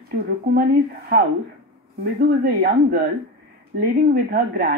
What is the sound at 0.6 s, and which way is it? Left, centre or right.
A woman's voice, right.